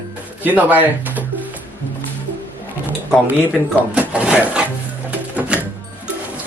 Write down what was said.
ชิ้นต่อไป กล่องนี้เป็นกล่องของแฟด